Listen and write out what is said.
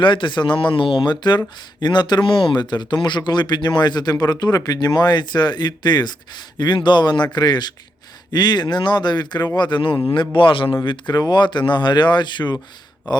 Дивляйтеся на манометр і на термометр, тому що коли піднімається температура, піднімається і тиск, і він давить на кришки. І не треба відкривати, ну, не бажано відкривати на гарячу.